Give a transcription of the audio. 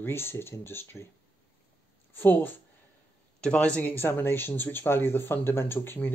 Resit industry. Fourth, devising examinations which value the fundamental